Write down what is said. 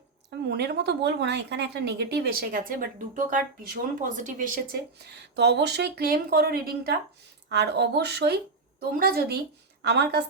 আমি মনের মতো বলবো না, এখানে একটা নেগেটিভ এসে গেছে, বাট দুটো কার্ড ভীষণ পজিটিভ এসেছে। তো অবশ্যই ক্লেম করো রিডিংটা। আর অবশ্যই তোমরা যদি আমার কাছ